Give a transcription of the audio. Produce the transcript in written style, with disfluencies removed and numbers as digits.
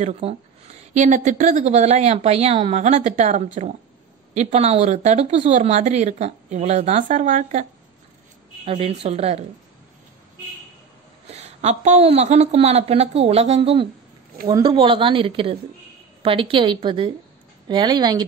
இருக்கும். என்னை திட்டுறதுக்கு பதிலாக என் பையன் அவன் மகனை திட்ட ஆரம்பிச்சிருவான். இப்போ நான் ஒரு தடுப்பு சுவர் மாதிரி இருக்கேன். இவ்வளவுதான் சார் வாழ்க்கை அப்படின்னு சொல்கிறாரு. அப்பாவும் மகனுக்குமான பிணக்கு உலகெங்கும் ஒன்று போலதான் இருக்கிறது. படிக்க வைப்பது, வேலை வாங்கி.